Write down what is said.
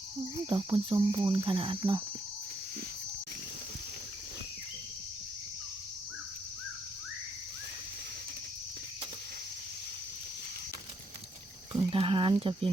ดอกเพิ่นสมบูรณ์ขนาดเนาะ ผึ้งทหารจ้ะพี่